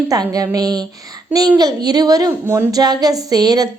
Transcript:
தங்கமே, நீங்கள் இருவரும் ஒன்றாக சேர.